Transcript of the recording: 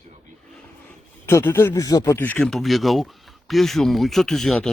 Co, ty też byś za patyczkiem pobiegał? Piesiu mój, co ty zjadasz?